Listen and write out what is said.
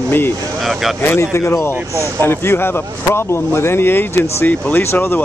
Me. Oh, God bless Anything at all. And if you have a problem with any agency, police or otherwise,